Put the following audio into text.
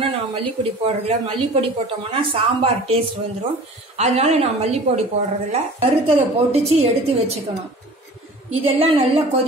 நான் மல்லிப்பொடி போடுறதில்ல. மல்லிப்பொடி போட்டோம்னா சாம்பார் டேஸ்ட் வந்துடும். அதனால நான் மல்லிப்பொடி போடுறதில்ல. வறுத்ததை பொடிச்சு எடுத்து வச்சுக்கணும். இதெல்லாம் நல்லா கொதி.